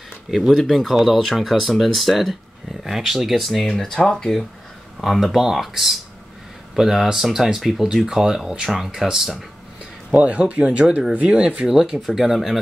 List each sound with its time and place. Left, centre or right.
0.5 s speech: centre
10.1 s speech: right; by 12.5 s centre